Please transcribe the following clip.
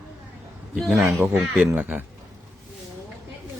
อีกไม่นานก็คงเป็นละค่ะ